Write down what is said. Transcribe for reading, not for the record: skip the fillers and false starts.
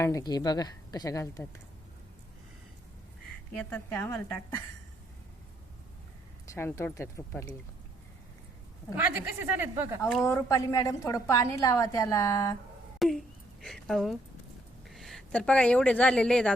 सांडगे बघा कशा घालतात. येतात ते आम्हाला टाकतात. छान तोडतात रुपाली. माझे कसे झालेत बघा. अहो रुपाली मॅडम, थोडं पाणी लावा त्याला. अहो तर बघा एवढे झालेले आहेत.